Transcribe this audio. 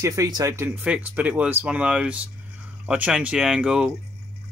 PTFE tape didn't fix, but it was one of those, I changed the angle,